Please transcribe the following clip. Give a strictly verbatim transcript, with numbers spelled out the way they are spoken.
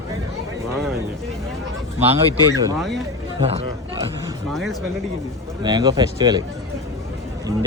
മാങ്ങ കഴിഞ്ഞു. മാങ്ങ വിറ്റ് കഴിഞ്ഞു. മാങ്ങ മാങ്ങ സ്മെല്ലടിക്കില്ലേ? Mango festival.